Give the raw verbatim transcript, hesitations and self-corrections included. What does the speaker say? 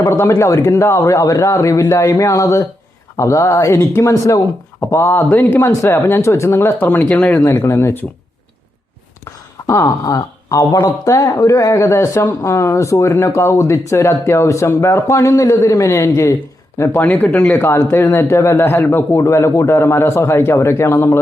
കുറ്റപ്പെടുത്താൻ പറ്റില്ല. അവർക്ക് എന്താ അവരുടെ അറിവില്ലായ്മയാണത്. അത് എനിക്ക് മനസ്സിലാവും. അപ്പോൾ അത് എനിക്ക് മനസ്സിലായി. അപ്പോൾ ഞാൻ ചോദിച്ചു, നിങ്ങൾ എത്ര മണിക്കാണ് എഴുന്നേൽക്കണമെന്ന് വെച്ചു. ആ ആ, അവിടത്തെ ഒരു ഏകദേശം ആ, സൂര്യനൊക്കെ ഉദിച്ച ഒരു അത്യാവശ്യം വേറെ പണിയൊന്നുമില്ല തിരുമേനി, എനിക്ക് പണി കിട്ടണില്ലേ, കാലത്ത് എഴുന്നേറ്റ് വല്ല ഹെൽപ്പ് കൂട്ട് വല്ല കൂട്ടുകാരന്മാരെ സഹായിക്കുക, അവരൊക്കെയാണ് നമ്മൾ.